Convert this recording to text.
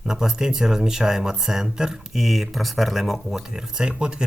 На пластинці розміщаємо центр і просверлимо отвір. В цей отвір